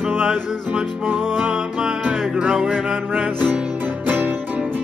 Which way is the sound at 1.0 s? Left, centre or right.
Right.